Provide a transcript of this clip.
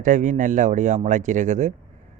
ரவி நல்ல வடிவாக முளைச்சிருக்குது.